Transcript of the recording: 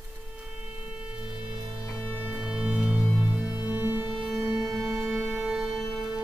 (no speech)